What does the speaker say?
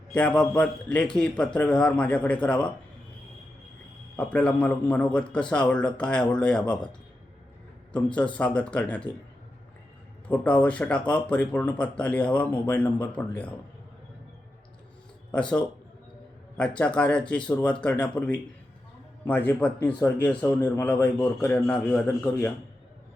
त्याबाबत लेखी पत्रव्यवहार माझ्याकडे करावा. आपल्याला मनोगत कसं आवडलं, काय आवडलं याबाबत तुमचं स्वागत करण्यात येईल. फोटो अवश्य टाकावा, परिपूर्ण पत्ता लिहावा, मोबाईल नंबर पण लिहावा. असो, आजच्या कार्याची सुरुवात करण्यापूर्वी माझी पत्नी स्वर्गीय सौ निर्मलाबाई बोरकर यांना अभिवादन करूया.